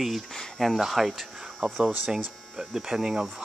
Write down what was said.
And the height of those things depending of